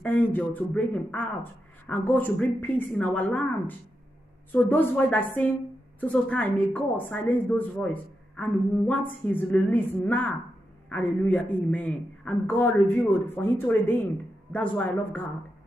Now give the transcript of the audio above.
Angel to bring him out, and God should bring peace in our land. So those voices that sing so so time, may God silence those voices, and we want his release now. Hallelujah, amen. And God revealed for him to redeem. That's why I love God.